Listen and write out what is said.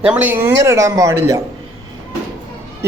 നമ്മൾ ഇങ്ങനെ ഇടാൻ പാടില്ല.